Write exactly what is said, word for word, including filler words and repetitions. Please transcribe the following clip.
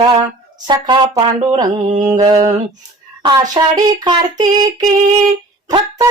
सखा पांडुरंग. आषाढी कार्तिकी फक्त.